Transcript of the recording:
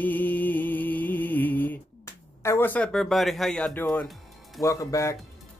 Hey, what's up, everybody? How y'all doing? Welcome back.